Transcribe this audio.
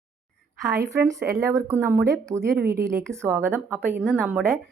Hi friends, എല്ലാവർക്കും നമ്മുടെ പുതിയൊരു വീഡിയോയിലേക്ക് സ്വാഗതം. അപ്പോൾ ഇന്ന് നമ്മുടെ